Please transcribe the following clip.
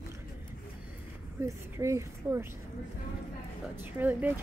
With 3 floors. So it's really big.